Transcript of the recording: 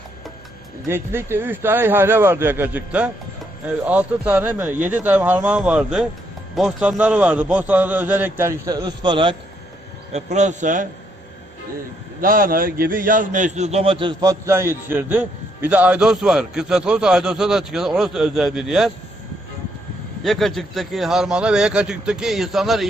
Zeytinlik'te 3 tane hare vardı Yakacık'ta. 6 tane mi 7 tane harman vardı. Bostanlar vardı. Bostanlarda özellikle işte ıspanak, pırasa, lahana gibi yaz mevsimi domates, patlıcan yetişirdi. Bir de Aydos var. Kısmet olursa Aydos'a da çıkar. Orası özel bir yer. Yakacık'taki harmana ve Yakacık'taki insanlar.